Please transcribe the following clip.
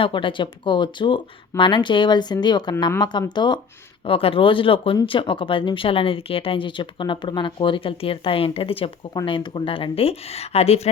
కూడా చెప్పుకోవచ్చు. మనం చేయవలసింది ఒక నమ్మకంతో ఒక రోజులో కొంచెం ఒక 10 నిమిషాలు అనేది కేటాయించి చెప్పుకున్నప్పుడు మన కోరికలు తీరుతాయంటే అది చెప్పుకోకుండా ఎందుకు ఉండాలండి. అది.